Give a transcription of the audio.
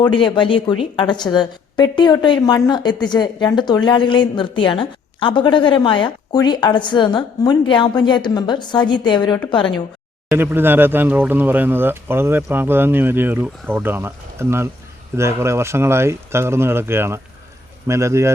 റോഡിലെ വലിയ കുഴി അടച്ചത്. പെട്ടിയോട്ടോയിൽ മണ്ണ് എത്തിച്ച് രണ്ട് തൊഴിലാളികളെ നിർത്തിയാണ് അപകടകരമായ കുഴി അടച്ചതെന്ന് മുൻ ഗ്രാമപഞ്ചായത്ത് മെമ്പർ സജി തേവരോട്ട് പറഞ്ഞു. വേലിപ്പള്ളി നാരത്താൻ റോഡെന്ന് പറയുന്നത് വളരെ പ്രാധാന്യമേറിയ ഒരു റോഡാണ്. എന്നാൽ ഇത് കുറേ വർഷങ്ങളായി തകർന്നു കിടക്കുകയാണ്. മേലധികാരി.